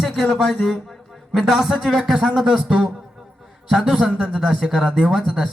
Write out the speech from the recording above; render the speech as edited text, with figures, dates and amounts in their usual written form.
केलं पाहिजे. मी दासाची व्याख्या सांगत असतो. साधू संतांचं दास्य करा, देवाचं दास्य.